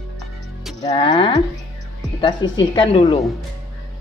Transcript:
Sudah, kita sisihkan dulu.